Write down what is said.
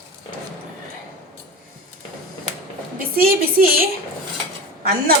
ಬಿಸಿ ಬಿಸಿ ಅನ್ನ.